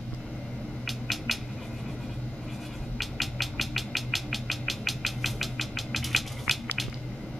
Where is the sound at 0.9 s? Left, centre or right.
Centre.